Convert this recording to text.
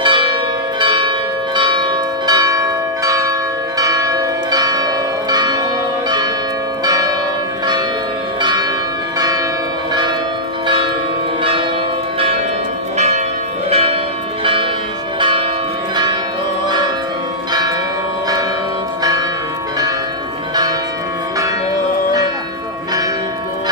(no speech)